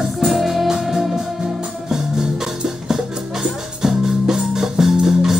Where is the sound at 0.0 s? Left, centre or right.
Centre.